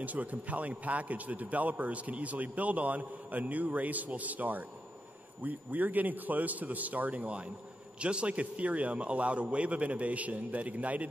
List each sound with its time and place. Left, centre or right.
0.0 s a man's voice: right